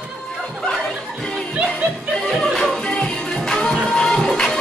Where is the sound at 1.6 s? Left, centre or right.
Centre.